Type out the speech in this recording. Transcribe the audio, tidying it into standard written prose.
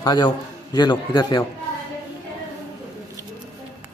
आ जाओ, ये लो, इधर से आओ।